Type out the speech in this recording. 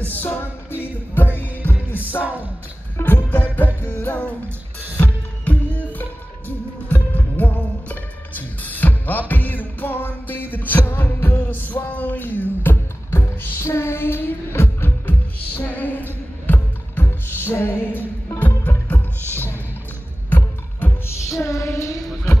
The sun, be the rain in your song. Put that record on. If you want to, I'll be the one, be the tongue that'll swallow you. Shame, shame, shame, shame, shame.